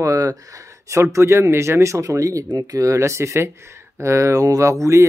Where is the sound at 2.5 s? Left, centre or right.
Right.